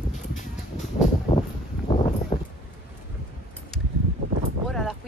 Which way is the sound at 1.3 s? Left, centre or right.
Centre.